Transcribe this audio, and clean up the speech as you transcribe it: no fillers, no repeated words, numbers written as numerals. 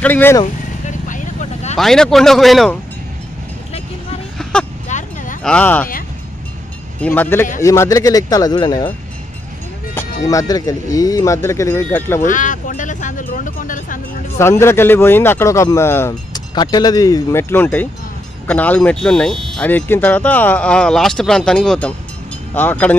ఎక్కడికి పోయినాం? పైన కొండకు పోయినాం. ఈ మధ్యలోకి వెళ్ళి ఎక్కుతా చూడండి. ఈ మధ్యలోకి వెళ్ళి పోయి గట్ల పోయి సందులకి వెళ్ళి పోయింది. అక్కడ ఒక కట్టెలది మెట్లు ఉంటాయి, ఒక 4 మెట్లు ఉన్నాయి. అవి ఎక్కిన తర్వాత ఆ లాస్ట్ ప్రాంతానికి పోతాం. అక్కడ.